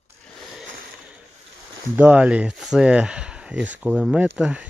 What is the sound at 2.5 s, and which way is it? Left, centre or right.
Speech, centre.